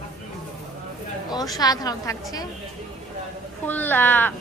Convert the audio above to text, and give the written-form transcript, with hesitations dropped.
অসাধারণ থাকছে ফুল।